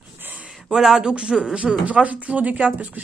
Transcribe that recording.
Voilà, donc je rajoute toujours des cartes parce que